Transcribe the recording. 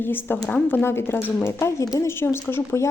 Її 100 грам, вона відразу мита. Єдине, що я вам скажу по